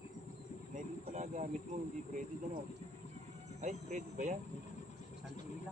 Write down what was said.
Nylon pala gamit mo, hindi braided ano. Ay, braided ba yan? Sandali lang.